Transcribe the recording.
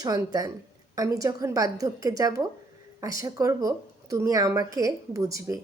সন্তান, আমি যখন বার্ধক্যে যাব, আশা করব তুমি আমাকে বুঝবে।